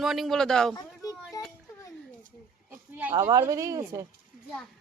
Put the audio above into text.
Morning বলে দাও। আবার বেরিয়ে গেছে।